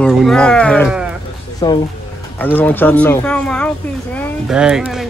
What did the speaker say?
When you walk past. So I just want y'all to know. Found my outfits, man. Bag.